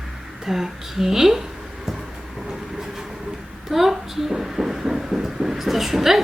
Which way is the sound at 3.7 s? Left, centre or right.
Centre.